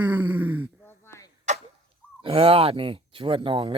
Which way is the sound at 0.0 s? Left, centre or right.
Right.